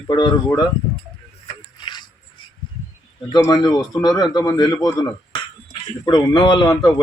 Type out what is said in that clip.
ఇప్పటివరకు కూడా ఎంతోమంది వస్తున్నారు, ఎంతోమంది వెళ్ళిపోతున్నారు. ఇప్పుడు ఉన్న వాళ్ళు అంతా.